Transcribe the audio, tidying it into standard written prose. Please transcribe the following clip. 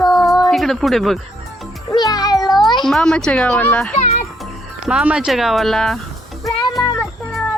तिकडे पुढे बघ. मी आलोय. मामाच्या गावाला, मामाच्या गावाला.